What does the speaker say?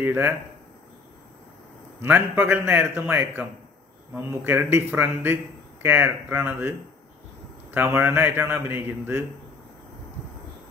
നൻപകൽ നേരത്ത് മയക്കം, മമ്മൂക്കയുടെ ഡിഫറെൻറ്റ് ക്യാരക്ടറാണത്. തമിഴനായിട്ടാണ് അഭിനയിക്കുന്നത്.